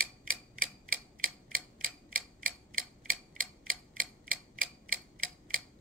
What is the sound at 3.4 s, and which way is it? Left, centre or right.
Clock, right.